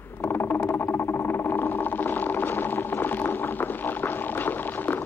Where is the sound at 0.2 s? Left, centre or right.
Left.